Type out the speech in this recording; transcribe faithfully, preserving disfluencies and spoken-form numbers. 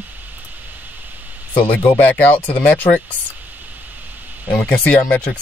So let's go back out to the metrics, and we can see our metrics.